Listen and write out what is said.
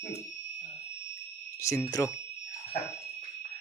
Sentro.